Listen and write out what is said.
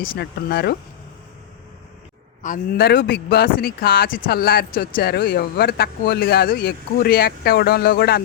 చేసినట్టున్నారు. అందరూ బిగ్ బాస్ని కాచి చల్లార్చి వచ్చారు. ఎవ్వరు తక్కువ వాళ్ళు కాదు, ఎక్కువ రియాక్ట్ అవ్వడంలో కూడా.